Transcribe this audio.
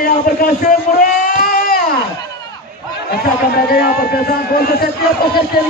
यहाँ पर काशिम मुराद, अच्छा कम है यहाँ पर फैजान बॉल को सेट किया पकड़ के।